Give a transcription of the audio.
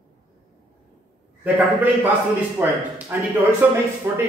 The cutting plane passes through this point and it also makes 40